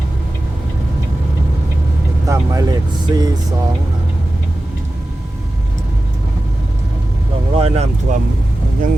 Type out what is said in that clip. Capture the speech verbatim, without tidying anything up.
ตามหมายเลข สี่สอง ร่องรอยน้ำท่วมยัง